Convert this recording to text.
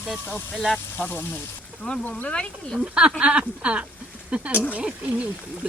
তো প্ল্যাটফর্মে। তোমার বোম্বে বাড়ি ছিল? মেদিনীপুরে।